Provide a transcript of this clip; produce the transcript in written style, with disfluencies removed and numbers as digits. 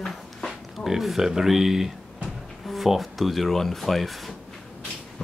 Okay, February 4th, 2015.